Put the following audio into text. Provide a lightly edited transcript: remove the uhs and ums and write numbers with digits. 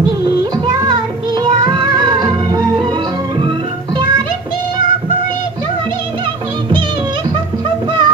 की, प्यार किया, प्यार किया कोई चोरी नहीं की, छुप छुपा।